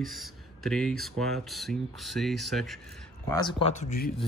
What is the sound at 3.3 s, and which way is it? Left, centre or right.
Speech, centre.